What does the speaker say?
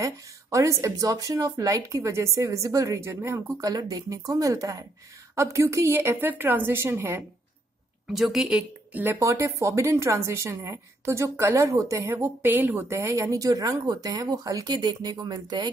और इस absorption of light की वजह से विजिबल रीजन में हमको कलर देखने को मिलता है। अब क्योंकि ये FF transition है जो कि एक लेपोर्टे फॉरबिडन ट्रांजिशन है, तो जो कलर होते हैं वो पेल होते हैं, यानी जो रंग होते हैं वो हल्के देखने को मिलते हैं।